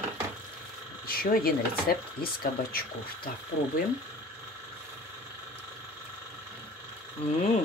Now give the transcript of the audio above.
Еще один рецепт из кабачков. Так, пробуем.